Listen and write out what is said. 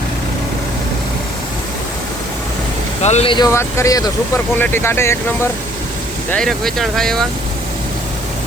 તલની જો વાત કરીએ તો સુપર ક્વોલિટી કાઢે, એક નંબર, ડાયરેક્ટ વેચાણ થાય એવા.